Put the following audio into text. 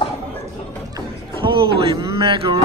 Holy macaroni.